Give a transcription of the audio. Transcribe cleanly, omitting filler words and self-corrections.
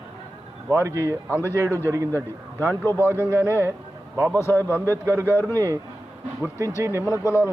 వారికి అందజేయడం జరిగిందండి. దాంట్లో భాగంగానే బాబాసాహెబ్ అంబేద్కర్ గారిని గుర్తించి నిమ్న కులాల.